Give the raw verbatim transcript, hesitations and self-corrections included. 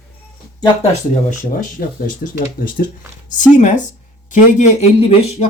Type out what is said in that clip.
Yaklaştır yavaş yavaş. Yaklaştır, yaklaştır. Siemens K G elli beş.